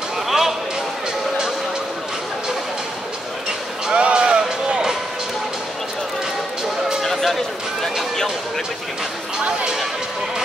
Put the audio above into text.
내가 미하고 블랙벨트 경기.